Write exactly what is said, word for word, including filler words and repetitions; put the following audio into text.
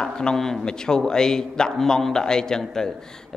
ក្នុងមឈូសអី ដាក់ម៉ងដាក់អីចឹងទៅ។